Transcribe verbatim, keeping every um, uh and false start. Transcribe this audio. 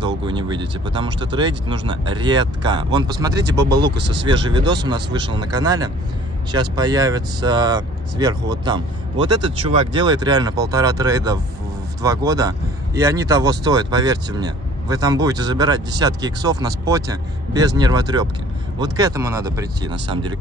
Долгую не выйдете, потому что трейдить нужно редко. Вон, посмотрите Боба Лукаса, свежий видос у нас вышел на канале. Сейчас появится сверху вот там. Вот этот чувак делает реально полтора трейда в, в два года, и они того стоят, поверьте мне. Вы там будете забирать десятки иксов на споте без нервотрепки. Вот к этому надо прийти, на самом деле.